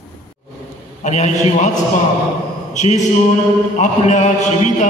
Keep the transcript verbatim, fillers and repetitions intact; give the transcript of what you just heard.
आनी आयची वाचपाक जेजून आपल्या जिविता.